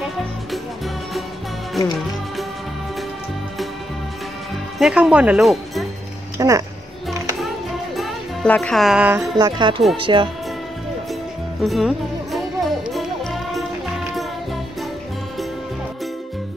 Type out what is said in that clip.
เนี่ยข้างบนน่ะลูก นั่นน่ะ ราคาถูกเชียว อือฮึ